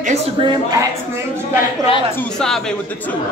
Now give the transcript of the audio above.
Instagram, at names, you gotta put all that. Tusabe with the two.